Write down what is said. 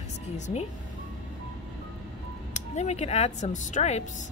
Excuse me. Then we can add some stripes.